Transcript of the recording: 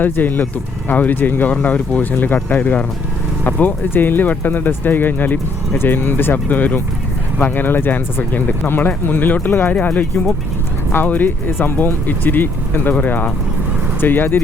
ഒരു ചെയിനിലെത്തും, ആ ഒരു ചെയിൻ കവറിന്റെ ആ ഒരു പൊസിഷനിൽ കട്ടായത് കാരണം. അപ്പോൾ ചെയിനിൽ പെട്ടെന്ന് ഡസ്റ്റായി കഴിഞ്ഞാൽ ചെയിനിന്റെ ശബ്ദം വരും. അപ്പം അങ്ങനെയുള്ള ചാൻസസ് ഒക്കെ ഉണ്ട്. നമ്മളെ മുന്നിലോട്ടുള്ള കാര്യം ആലോചിക്കുമ്പോൾ ആ ഒരു സംഭവം ഇച്ചിരി എന്താ പറയുക, ചെയ്യാതിരിക്കുക.